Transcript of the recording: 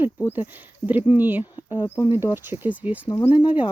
Бути дрібні помідорчики, звісно, вони нав'язують.